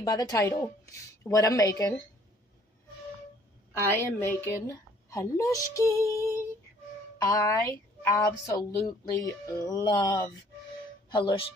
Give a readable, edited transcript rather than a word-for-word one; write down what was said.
By the title, what I'm making. I am making Haluski. I absolutely love Haluski.